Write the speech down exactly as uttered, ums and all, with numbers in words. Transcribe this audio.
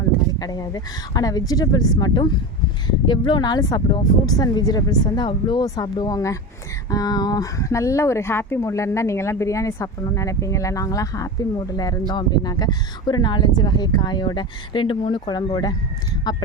அந்த மாதிரி கிடையாது. ஆனால் வெஜிடபிள்ஸ் மட்டும் எவ்வளோ நாளும் சாப்பிடுவோம். Fruits and vegetables வந்து அவ்வளோ சாப்பிடுவோங்க. நல்ல ஒரு ஹாப்பி மூடில் இருந்தால் நீங்கள்லாம் பிரியாணி சாப்பிட்ணுன்னு நினைப்பீங்கள்ல. நாங்களாம் ஹாப்பி மூடில் இருந்தோம் அப்படின்னாக்கா ஒரு நாலஞ்சு வகை காயோட, ரெண்டு மூணு குழம்போட.